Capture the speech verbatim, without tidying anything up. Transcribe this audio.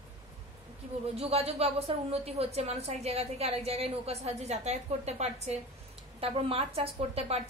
কি বলবো, যোগাযোগ ব্যবস্থার উন্নতি হচ্ছে, মানুষ এক জায়গা থেকে আরেক জায়গায় নৌকার সাহায্যে যাতায়াত করতে পারছে, তারপর মাছ চাষ করতে পারছে।